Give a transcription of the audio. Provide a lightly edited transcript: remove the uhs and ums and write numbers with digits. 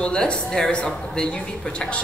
There is the UV protection.